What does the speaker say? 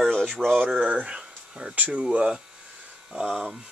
Wireless router are two.